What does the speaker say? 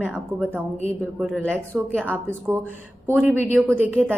मैं आपको बताऊंगी बिल्कुल रिलैक्स होके। आप इसको पूरी वीडियो को देखें।